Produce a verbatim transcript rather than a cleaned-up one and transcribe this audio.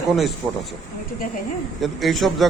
এখনো স্পট আছে। আমি একটু দেখাই, হ্যাঁ। কিন্তু এইসব জায়গায়।